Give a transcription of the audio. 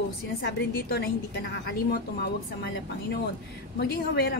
Sinasabi rin dito na hindi ka nakakalimot tumawag sa mahal na Panginoon. Maging aware.